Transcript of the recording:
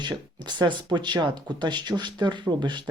Все спочатку. Та що ж ти робиш?